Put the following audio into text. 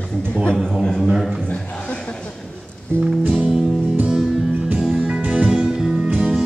Employ the whole of America here.